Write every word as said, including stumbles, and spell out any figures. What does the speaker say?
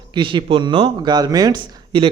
কৃষিপণ্য, গার্মেন্টস।